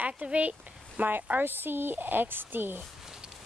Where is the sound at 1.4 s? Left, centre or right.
Right.